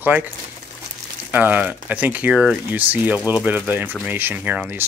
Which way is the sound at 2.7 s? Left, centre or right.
Right.